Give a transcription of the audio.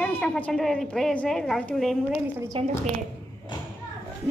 Mi stanno facendo le riprese, l'altro lemure mi sta dicendo che.